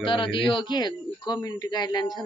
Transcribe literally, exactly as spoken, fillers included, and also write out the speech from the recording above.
तर यो के कम्युनिटी गाइडलाइन छ।